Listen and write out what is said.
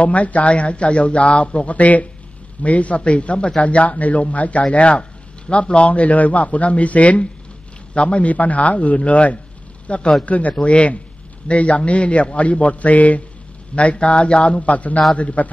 มหายใจหายใจยาวๆปกติ มีสติสัมปชัญญะในลมหายใจแล้วรับรองได้เลยว่าคนนั้นมีศีล จะไม่มีปัญหาอื่นเลย จะเกิดขึ้นกับตัวเองในอย่างนี้เรียกอริบทสี่ ในกายานุปัสสนาสติปัฏฐาน